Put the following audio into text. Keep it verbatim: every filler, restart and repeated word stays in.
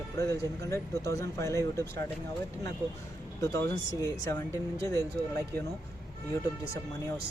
ఎప్పుడో తెలుసు. ఎందుకంటే టూ థౌజండ్ ఫైవ్లో యూట్యూబ్ స్టార్ట్ అయింది కాబట్టి నాకు two thousand seventeen నుంచే తెలుసు. Like you know YouTube చేస్తే మనీ వస్తుంది.